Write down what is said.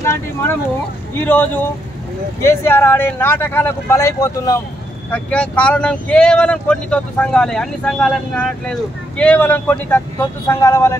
ఇలాంటి మనము ఈరోజు కేసీఆర్ ఆడే నాటకాలకు బలైపోతున్నాం. కారణం కేవలం కొన్ని తొత్తు సంఘాలే, అన్ని సంఘాలని అనట్లేదు, కేవలం కొన్ని తొత్తు సంఘాల వల్ల.